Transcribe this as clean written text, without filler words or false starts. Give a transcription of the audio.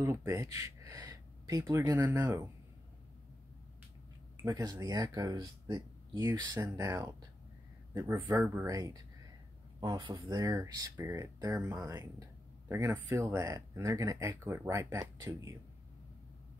Little bitch, people are going to know because of the echoes that you send out that reverberate off of their spirit, their mind. They're going to feel that, and they're going to echo it right back to you.